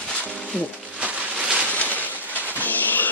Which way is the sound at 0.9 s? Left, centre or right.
Centre.